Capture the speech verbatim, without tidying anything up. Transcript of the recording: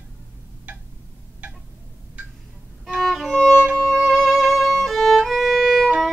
(no speech)